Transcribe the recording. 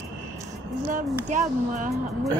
मतलब क्या मुझे।